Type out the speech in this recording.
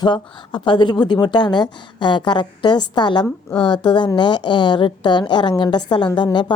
അപ്പോൾ അതൊരു ബുദ്ധിമുട്ടാണ്. കറക്റ്റ് സ്ഥലത്ത് തന്നെ റിട്ടേൺ ഇറങ്ങേണ്ട സ്ഥലം തന്നെ.